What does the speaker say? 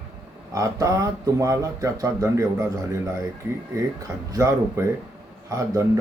आता तुम्हाला त्याचा दंड एवढा झालेला आहे की 1000 रुपये हा दंड.